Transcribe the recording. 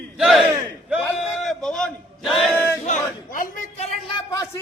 जय जय भवानी, जय शिवाजी. वाल्मिक कराडला फाशी.